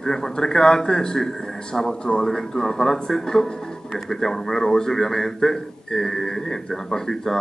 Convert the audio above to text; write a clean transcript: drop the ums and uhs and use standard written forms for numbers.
Prima contro Trecate, sì, sabato alle 21 al Palazzetto, vi aspettiamo numerosi ovviamente, e niente, è una partita